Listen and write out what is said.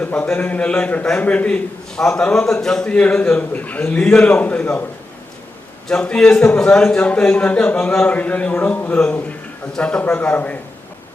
18 నెలల ఇట్లా టైం పెట్టి ఆ తర్వాత జప్తు చేయడం జరుగుతుంది. అది లీగల్గా ఉంటుంది కాబట్టి జప్తు చేస్తే ఒకసారి జప్తు అయిందంటే ఆ బంగారం రిటర్న్ ఇవ్వడం కుదరదు, అది చట్ట ప్రకారమే.